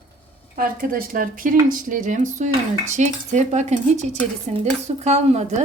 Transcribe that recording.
Arkadaşlar pirinçlerim suyunu çekti. Bakın hiç içerisinde su kalmadı.